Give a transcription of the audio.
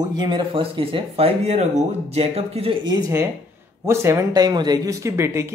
ये मेरा first case है। 5 ईयर अगो जैकब की जो एज है वो 7 टाइम हो जाएगी उसके बेटे की।